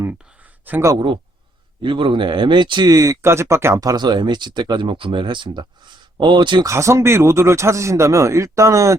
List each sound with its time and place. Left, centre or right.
1.8 s speech: right
2.9 s speech: right
3.8 s speech: right
6.7 s speech: right